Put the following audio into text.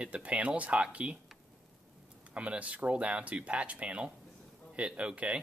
Hit the panels hotkey. I'm going to scroll down to patch panel, hit OK.